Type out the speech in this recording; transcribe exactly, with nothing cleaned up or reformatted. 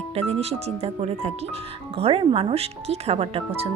একটা জিনিসই চিন্তা করে থাকি, ঘরের মানুষ কি খাবারটা পছন্দ।